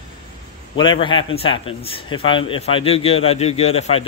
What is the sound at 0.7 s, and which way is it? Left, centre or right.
A man's voice, centre.